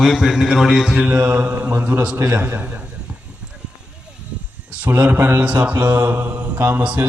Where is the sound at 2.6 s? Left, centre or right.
Right.